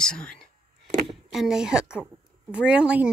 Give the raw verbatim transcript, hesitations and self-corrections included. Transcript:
On. And they hook really